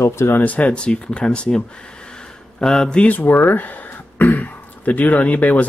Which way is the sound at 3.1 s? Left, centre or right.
Left.